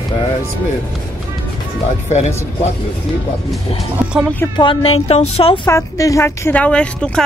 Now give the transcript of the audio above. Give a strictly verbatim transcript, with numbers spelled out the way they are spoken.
É isso mesmo. Dá a diferença de quatro mil quilos, quatro mil e pouco. Como que pode, né? Então só o fato de já tirar o estuca.